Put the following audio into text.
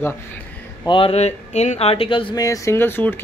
और इन आर्टिकल्स में single suit की।